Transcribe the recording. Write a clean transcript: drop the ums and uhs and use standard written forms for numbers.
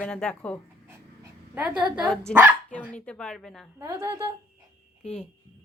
না, দেখো। দাও দাও দাও। ওর জিনিস কেউ নিতে পারবে না। দাও দাও দাও। কি?